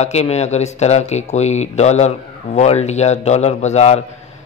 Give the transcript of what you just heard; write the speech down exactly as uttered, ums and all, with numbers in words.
इलाके में अगर इस तरह के कोई डॉलर वर्ल्ड या डॉलर बाज़ार।